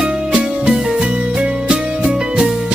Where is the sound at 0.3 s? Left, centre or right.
Right.